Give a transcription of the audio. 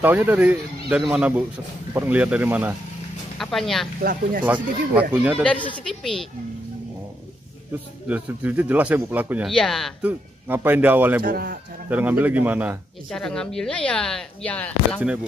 Taunya dari mana, Bu? Sempat ngelihat dari mana? Apanya? Pelakunya CCTV, Bu, ya? Pelakunya dari CCTV. Oh. Terus dari CCTV jelas ya, Bu, pelakunya? Iya. Itu ngapain di awalnya, Bu? Cara ngambilnya gimana? Ya, cara ngambilnya ya Lihat sini, Bu.